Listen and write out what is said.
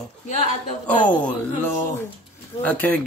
Yeah, I thought. Oh, Lord. I can't.